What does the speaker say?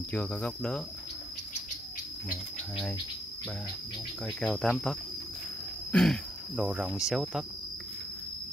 Chưa có gốc đỡ. 1, 2, 3, 4, cây cao 8 tấc, độ rộng 6 tấc.